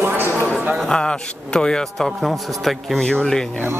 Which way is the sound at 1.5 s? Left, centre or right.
Centre.